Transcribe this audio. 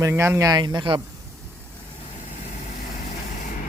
เป็นงานง่ายนะครับ